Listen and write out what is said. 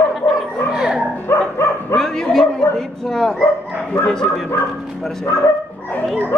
Will you be my date sa ABS-CBN po? Para sa inyo.